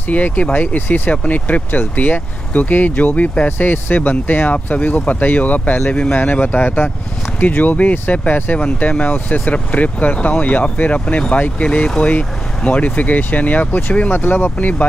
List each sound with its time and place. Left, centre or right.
0.1 s speech: left